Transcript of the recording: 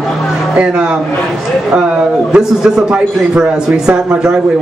And this was just a pipe dream for us. We sat in my driveway.